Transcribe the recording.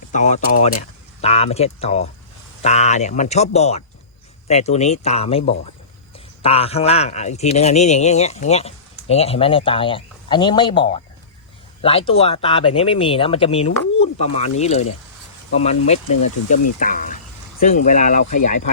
ตอเนี่ย ตาไม่ใช่ตอ ตาเนี่ยมันชอบบอด แต่ตัวนี้ตาไม่บอด ตาข้างล่างอ่ะอีกทีนึงอันนี้อย่างเงี้ยอย่างเงี้ยอย่างเงี้ยอย่างเงี้ยเห็นไหมในตาเนี่ยอันนี้ไม่บอด หลายตัวตาแบบนี้ไม่มีนะมันจะมีนู้นประมาณนี้เลยเนี่ย ประมาณเม็ดหนึ่งอะถึงจะมีตา ซึ่งเวลาเราขยายพันธุ์